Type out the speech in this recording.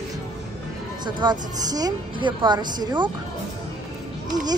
За 27, две пары серег. И есть.